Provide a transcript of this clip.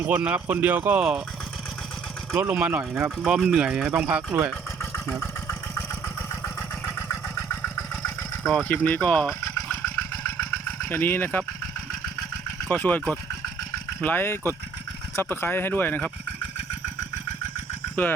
คนนะครับ คนเดียวก็ ลดลงมาหน่อยนะครับเพราะมันเหนื่อยต้องพักด้วยนะครับ ก็คลิปนี้ก็ แค่นี้นะครับ ก็ช่วยกด ไลค์กด subscribe ให้ด้วยนะครับ เพื่อ